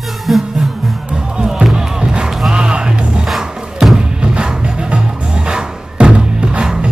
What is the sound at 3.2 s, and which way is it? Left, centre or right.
Music, centre.